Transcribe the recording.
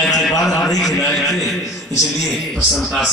थे, बालक नहीं खिलाए थे, इसलिए प्रसन्नता।